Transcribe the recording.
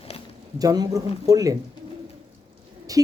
জন্মগ্রহণ করলেন। ঠিক।